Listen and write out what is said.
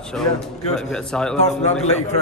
So let him get a title. And then we'll make it.